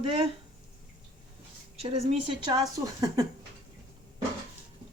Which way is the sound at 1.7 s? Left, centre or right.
Right.